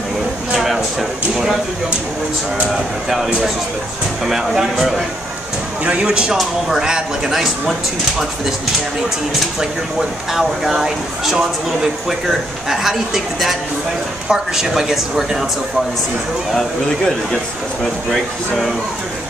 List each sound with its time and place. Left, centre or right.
0.6 s a sound: centre
1.3 s a woman's voice: centre
4.3 s speech: centre
6.0 s speech: centre
9.6 s a woman's voice: centre
16.5 s speech: centre